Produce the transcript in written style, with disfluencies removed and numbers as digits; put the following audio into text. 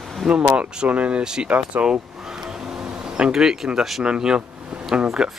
No marks on any of the seat at all. In great condition in here. And we've got a